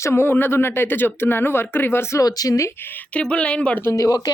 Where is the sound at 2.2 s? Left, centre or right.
Left.